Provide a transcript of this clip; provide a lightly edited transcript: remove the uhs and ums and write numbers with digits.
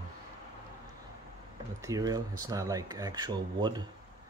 material. It's not like actual wood.